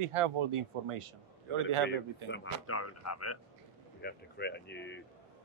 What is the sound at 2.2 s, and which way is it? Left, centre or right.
Speech, centre.